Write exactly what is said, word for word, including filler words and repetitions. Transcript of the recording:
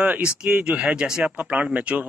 इसके जो है जैसे आपका प्लांट मैच्योर।